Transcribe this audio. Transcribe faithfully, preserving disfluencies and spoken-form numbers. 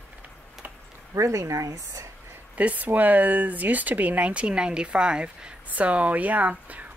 Really nice. This was used to be nineteen ninety-five. So yeah.